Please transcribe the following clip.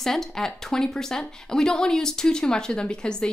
Scent at 20%, and we don't want to use too much of them because they